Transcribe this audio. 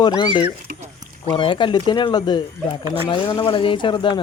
പോരുന്നുണ്ട്. കുറേ കല്ലുത്തന്നെ ഉള്ളത്. ബ്ലാക്ക് അണ്ണന്മാർ പറഞ്ഞാൽ വളരെ ചെറുതാണ്.